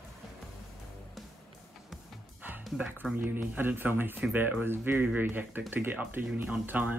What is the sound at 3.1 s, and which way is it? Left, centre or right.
Speech, right.